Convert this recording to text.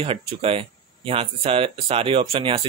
हट चुका है। यहाँ से सारे ऑप्शन यहाँ से।